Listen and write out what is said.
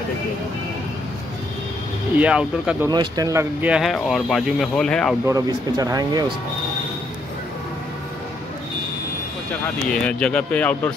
देखिए ये आउटडोर का दोनों स्टैंड लग गया है और बाजू में होल है। आउटडोर अब इस पे चढ़ाएंगे, उसको चढ़ा दिए हैं जगह पे आउटडोर।